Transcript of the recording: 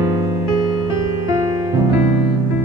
(no speech)